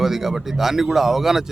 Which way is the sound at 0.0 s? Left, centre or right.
Centre.